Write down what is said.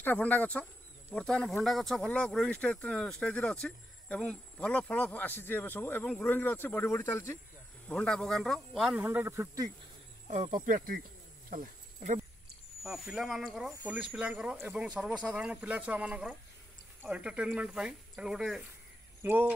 ଭଣ୍ଡା ଗଛ ବର୍ତ୍ତମାନ ଭଣ୍ଡା ଗଛ ଭଲ ଗ୍ରୋଇଂ ଷ୍ଟେଜରେ ଅଛି ଏବଂ ଭଲ ଫଳ ଆସିଛି ଏବେ ସବୁ ଏବଂ ଗ୍ରୋଇଂରେ ଅଛି, ବଢ଼ି ବଢ଼ି ଚାଲିଛି। ଭଣ୍ଡା ବଗାନର 150 ପପିଆ ଟ୍ରି ଚାଲେ। ହଁ, ପିଲାମାନଙ୍କର, ପୋଲିସ ପିଲାଙ୍କର ଏବଂ ସର୍ବସାଧାରଣ ପିଲା ଛୁଆମାନଙ୍କର ଏଣ୍ଟରଟେନମେଣ୍ଟ ପାଇଁ ଏଠି ଗୋଟେ ମୋ।